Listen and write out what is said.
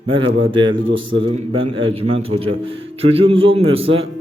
Merhaba değerli dostlarım, ben Ercüment Hoca. Çocuğunuz olmuyorsa